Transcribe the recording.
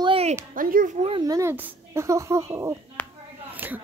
Way, under 4 minutes.